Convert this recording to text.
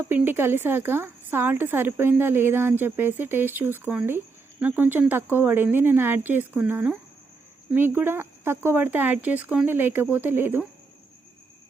పిండి కలిసాక సాల్ట్ సరిపోయిందా లేదా అని చెప్పేసి టేస్ట్ చూసుకోండి. నాకు కొంచెం తక్కువ పడింది, నేను యాడ్ చేసుకున్నాను. మీకు కూడా తక్కువ పడితే యాడ్ చేసుకోండి, లేకపోతే లేదు.